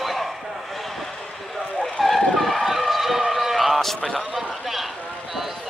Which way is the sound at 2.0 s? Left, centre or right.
Centre.